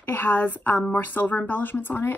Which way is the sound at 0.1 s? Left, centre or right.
Left.